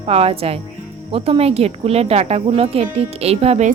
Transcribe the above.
পাওয়া যায়। প্রথমে ঘেটকুলের ডাঁটাগুলোকে ঠিক এইভাবে